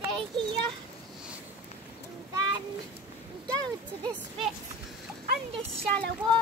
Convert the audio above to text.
Here, and then we go to this bit on this shallow water.